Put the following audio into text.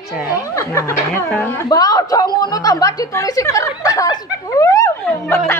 Nah, itu. Mbak, ojo ngono, tambah ditulisi kertas.